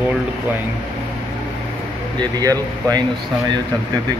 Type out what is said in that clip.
Gold coin, ये real coin उस समय जो चलते थे।